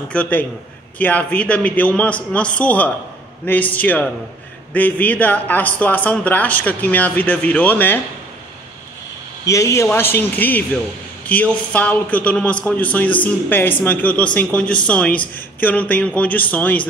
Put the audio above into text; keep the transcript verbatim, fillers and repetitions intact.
Que eu tenho, que a vida me deu uma, uma surra neste ano, devido à situação drástica que minha vida virou, né? E aí eu acho incrível que eu falo que eu tô numas condições assim péssimas, que eu tô sem condições, que eu não tenho condições, né?